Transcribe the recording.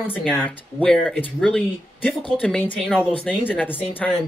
Act where it's really difficult to maintain all those things and at the same time